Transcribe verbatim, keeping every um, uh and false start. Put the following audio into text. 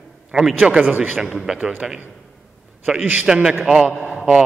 amit csak ez az Isten tud betölteni. Szóval Istennek a, a,